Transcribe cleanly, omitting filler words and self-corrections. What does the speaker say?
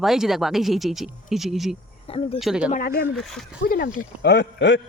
এই যে দেখ বাঘ, এই যে এই যে এই যে এই যে এই যে। আমি দেখছি। চলে গেল। তোমার আগে আমি দেখছি, ওই যে নামছে।